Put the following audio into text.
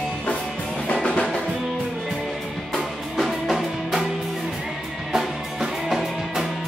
(no speech)